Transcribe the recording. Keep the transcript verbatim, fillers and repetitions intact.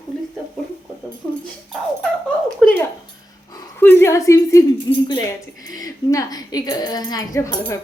খুলিস, তারপর কথা বলছি। আউ, আউ, আউ, খুলে যা, খুলে যা, সিম সিম খুলে গেছে। না, এই নাইটিটা ভালোভাবে।